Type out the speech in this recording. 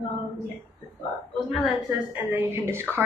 Yeah, I've got both my lenses, and then you can discard.